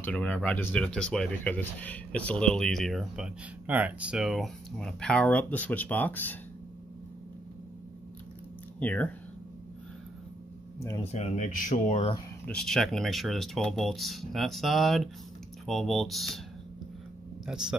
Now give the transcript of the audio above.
Or whatever. I just did it this way because it's a little easier. But all right, so I'm gonna power up the Switchbox here. Then I'm just gonna make sure, just checking to make sure there's 12 volts that side, 12 volts that side.